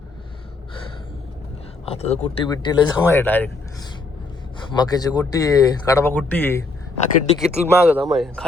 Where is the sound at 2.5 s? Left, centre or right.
Centre.